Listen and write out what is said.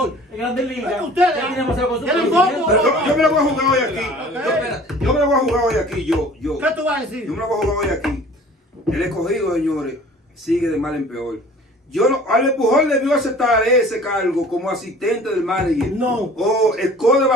En Grandes Ligas. Ustedes tienen demasiado conocimiento. Yo me la voy a jugar hoy aquí. Yo me la voy a jugar hoy aquí, yo. ¿Qué tú vas a decir? Yo me la voy a jugar hoy aquí. El escogido, señores, sigue de mal en peor. Albert Pujol debió aceptar ese cargo como asistente del manager. No. O Escobar.